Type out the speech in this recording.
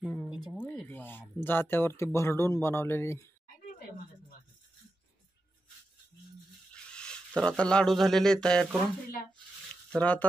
त्याच्यामुळे डोळा आले. जात्यावरती भरडून बनवलेली. तर आता लाडू झालेले तयार करून. तर आता.